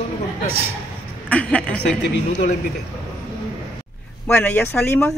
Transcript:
No sé en qué minuto la invité. Bueno, ya salimos.